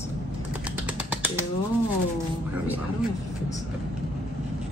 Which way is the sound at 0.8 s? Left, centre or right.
Centre.